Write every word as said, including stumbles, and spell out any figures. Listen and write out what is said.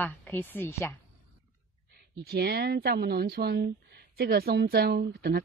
啊，可以试一下。以前在我们农村，这个松针等它。